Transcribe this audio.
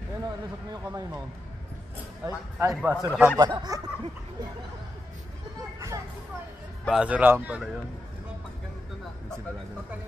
Ayun o, lusot mo yung kamay mo. Ay, basurahan pala. Basurahan pala yun. Si brother.